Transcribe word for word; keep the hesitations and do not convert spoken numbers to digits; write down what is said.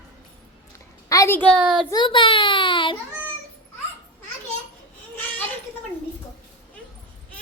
అదిగో సూపర్. తీసుకో.